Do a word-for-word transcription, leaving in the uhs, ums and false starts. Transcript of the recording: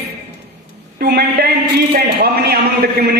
To maintain peace and harmony among the community.